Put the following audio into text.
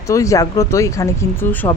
এতই জাগ্রত, এখানে কিন্তু সব।